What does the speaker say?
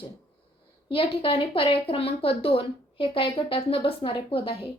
या ठिकाणी पर्याय क्रमांक 2 हे काय गटात न बसणारे पद आहे.